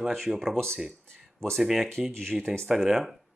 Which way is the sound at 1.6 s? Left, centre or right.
Centre.